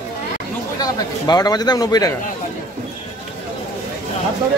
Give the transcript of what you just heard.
90 টাকা প্যাকেট। 12টা মাছের দাম 90 টাকা।